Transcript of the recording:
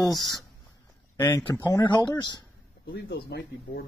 And component holders? I believe those might be board.